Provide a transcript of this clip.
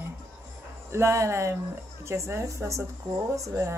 לא היה להם כסף לעשות קורס.